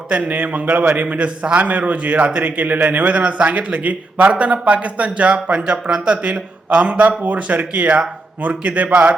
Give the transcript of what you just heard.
त्यांनी मंगळवारी म्हणजे 6 मे रोजी रात्री केलेल्या निवेदनात सांगितलं की भारतानं पाकिस्तानच्या पंजाब प्रांतातील अहमदपूर शर्किया, मुर्शिदाबाद.